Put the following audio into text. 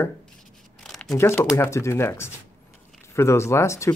And guess what we have to do next? For those last two